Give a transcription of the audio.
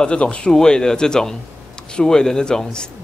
这种数位的那种。